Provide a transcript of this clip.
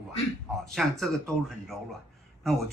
软哦，像这个都很柔软，那我。